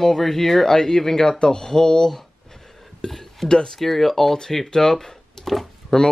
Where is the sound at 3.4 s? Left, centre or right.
Centre.